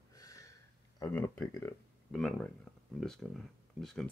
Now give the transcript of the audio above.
I'm gonna pick it up, but not right now. I'm just gonna.